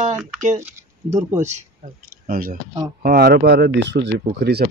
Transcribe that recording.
ଟିକେ ଦୂରକୁ ଅଛି। ଆଚ୍ଛା। ହଁ, ଆରପାରେ ଦିଶୁଛି ପୋଖରୀ।